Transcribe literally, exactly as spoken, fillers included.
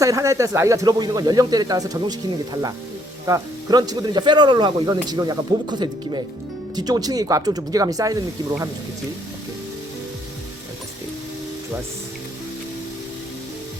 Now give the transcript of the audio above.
스타일 하나에 따라서 나이가 들어 보이는 건 연령대에 따라서 적용시키는 게 달라. 그러니까 그런 친구들은 이제 parallel로 하고 이거는 지금 약간 보브컷의 느낌에 뒤쪽은 층이 있고 앞쪽은 좀 무게감이 쌓이는 느낌으로 하면 좋겠지. 오케이. Fantastic. 좋았어.